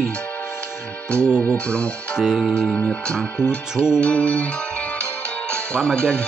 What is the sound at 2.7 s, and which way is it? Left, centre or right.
Speech, left.